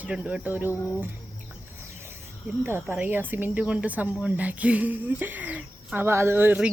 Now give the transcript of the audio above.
കേട്ടോ. ഒരു എന്താ പറയുക, സിമെൻറ്റ് കൊണ്ട് സംഭവം ഉണ്ടാക്കി. അവ അത്.